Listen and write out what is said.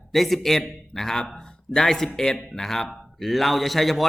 ได้ 11 นะครับ ได้ 11 นะครับ เราจะใช้เฉพาะ